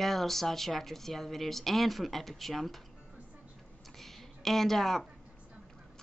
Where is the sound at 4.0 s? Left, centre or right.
Centre.